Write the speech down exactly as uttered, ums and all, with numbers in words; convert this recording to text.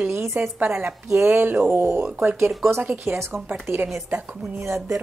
Felices para la piel o cualquier cosa que quieras compartir en esta comunidad de